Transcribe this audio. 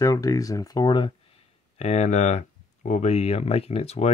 Facilities in Florida, and will be making its way.